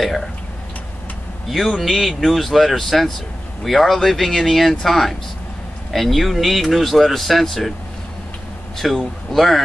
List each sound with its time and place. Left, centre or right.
1.5 s speech: centre
8.7 s speech: centre